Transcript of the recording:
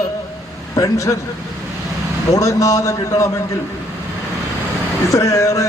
Pension മുടങ്ങാതെ കിട്ടണമെങ്കിൽ ഇത്രയേറെ.